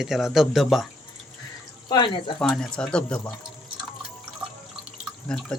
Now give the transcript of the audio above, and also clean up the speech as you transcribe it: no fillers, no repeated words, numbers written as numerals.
त्याला धबधबा. पाण्याचा. पाण्याचा धबधबा. गणपती.